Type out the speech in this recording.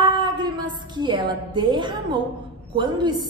Lágrimas que ela derramou quando